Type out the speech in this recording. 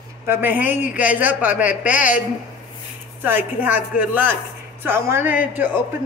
But I'm gonna hang you guys up by my bed so I could have good luck. So I wanted to open